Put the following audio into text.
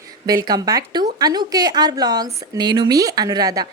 Welcome back to Anu KR vlogs. నేను మీ అనురాధ.